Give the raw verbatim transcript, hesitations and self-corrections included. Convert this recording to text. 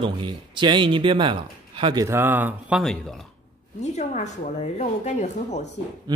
东西，建议你别卖了，还给他还回去得了。你这话说的让我感觉很好奇。